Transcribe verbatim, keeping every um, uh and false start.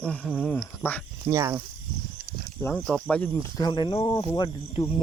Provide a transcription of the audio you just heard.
อื้อหือไปย่าง หลังต่อไปจะอยู่แถวไหนเนาะผมว่าอยู่